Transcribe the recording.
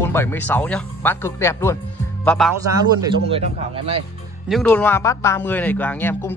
76 nhá, bát cực đẹp luôn. Và báo giá luôn để cho mọi người tham khảo ngày hôm nay. Những đôi loa bát 30 này cửa hàng em cung.